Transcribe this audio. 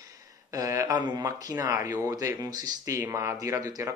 Hanno un macchinario ed è un sistema di radioterapia.